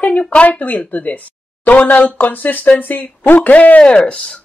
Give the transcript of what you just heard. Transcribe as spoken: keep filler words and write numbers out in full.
Can you cartwheel to this? Tonal consistency, who cares?